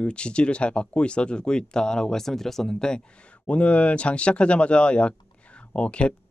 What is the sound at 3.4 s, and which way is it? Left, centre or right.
Speech, left.